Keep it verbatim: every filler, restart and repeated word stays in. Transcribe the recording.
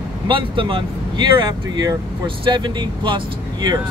Month to month, year after year, for seventy plus years.